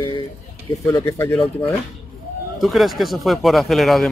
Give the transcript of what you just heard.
Qué fue lo que falló la última vez. ¿Tú crees que eso fue por acelerar?